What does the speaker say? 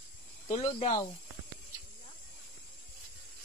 Tulo daw.